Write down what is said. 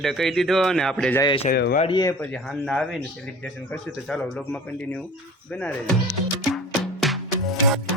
કહી દીધો અને આપણે જઈએ છીએ વાડીએ, પછી હાનના આવીને સેલિબ્રેશન કરશું. તો ચાલો, વ્લોગમાં કન્ટિન્યુ બના રહેજો.